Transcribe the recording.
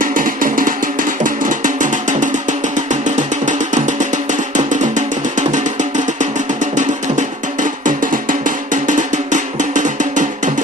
(no speech)